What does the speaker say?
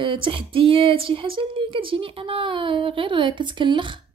تحديات، شي حاجة اللي كتجيني أنا غير كتكلخ.